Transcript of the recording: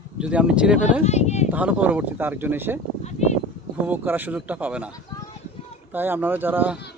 যদি আপনি ছিঁড়ে ফেলেন তাহলে পরবর্তীতে আরেকজন এসে উপভোগ করার সুযোগটা পাবে না। তাই আপনারা যারা